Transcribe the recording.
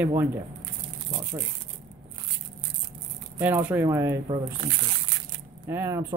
One gift. So I'll show you. And I'll show you my brother's thing too. And I'm sorry.